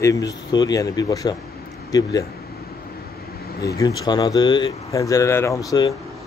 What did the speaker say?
Evimizi tutur, yəni birbaşa qiblə gün çıxanadır, pəncərələri hamısı.